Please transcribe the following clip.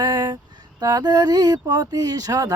তাদেরই প্রতি সদা।